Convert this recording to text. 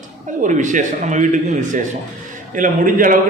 அது ஒரு விசேஷம், நம்ம வீட்டுக்கும் விசேஷம். இதில் முடிஞ்ச அளவுக்கு.